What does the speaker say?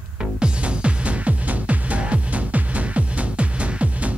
(no speech)